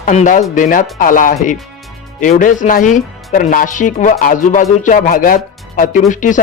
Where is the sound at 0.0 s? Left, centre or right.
Left.